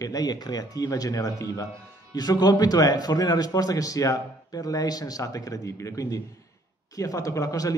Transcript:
Lei è creativa e generativa. Il suo compito è fornire una risposta che sia per lei sensata e credibile. Quindi chi ha fatto quella cosa lì?